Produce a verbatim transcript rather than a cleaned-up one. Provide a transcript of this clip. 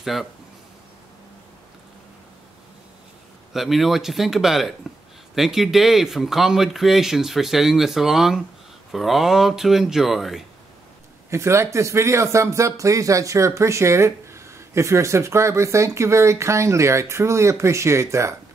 Up. Let me know what you think about it. Thank you, Dave from Calmwood Creations, for sending this along for all to enjoy. If you like this video, thumbs up, please. I'd sure appreciate it. If you're a subscriber, thank you very kindly. I truly appreciate that.